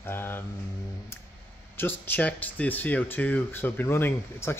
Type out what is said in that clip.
Just checked the CO2, so I've been running, it's actually